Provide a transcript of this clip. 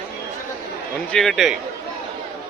Hunchigatti.